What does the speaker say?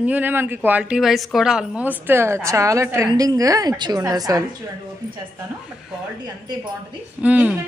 న్యూనే మనకి quality wise కూడా almost చాలా ట్రెండింగ్ ఇచ్చి అసలు. చూడండి, ఓపెన్ చేస్తాను. బట్ క్వాలిటీ అంతే బాగుంటది.